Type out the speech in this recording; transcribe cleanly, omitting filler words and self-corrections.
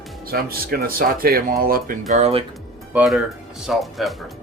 So I'm just going to saute them all up in garlic, butter, salt, and pepper.